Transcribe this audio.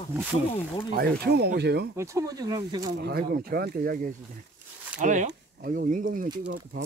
처음 모르니까. 아유, 처음 와보세요? 처음 오지 그러면 제가 뭐 아이고, 저한테 이야기하시지. 알아요? 아, 요 인공위성 찍어갖고.